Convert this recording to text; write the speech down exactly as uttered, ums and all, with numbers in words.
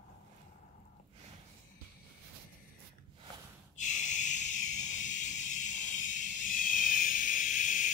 (no speech)